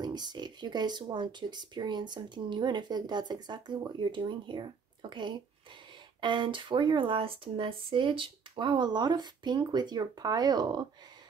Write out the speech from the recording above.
Safe. You guys want to experience something new, and I feel like that's exactly what you're doing here, okay? And for your last message, wow, a lot of pink with your pile.